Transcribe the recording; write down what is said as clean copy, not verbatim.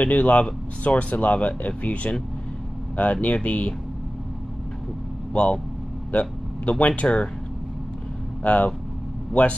A new lava source of lava effusion near the, well, the winter west.